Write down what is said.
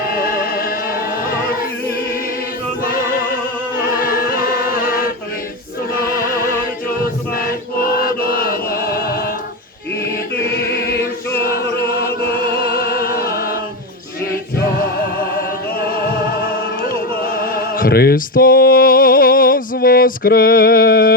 Із мертвих, смертю смерть подолав, і тим, що в гробах, життя дарував. Христос воскрес!